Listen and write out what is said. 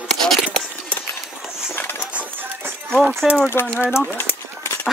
Okay, we're going right on.